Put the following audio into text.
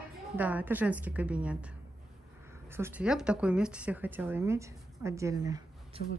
Да, это женский кабинет. Слушайте, я бы такое место себе хотела иметь отдельное. Целую.